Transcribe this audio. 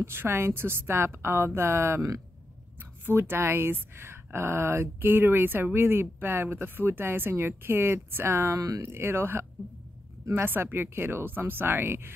Trying to stop all the food dyes. Gatorades are really bad with the food dyes and your kids. It'll help mess up your kiddos. I'm sorry.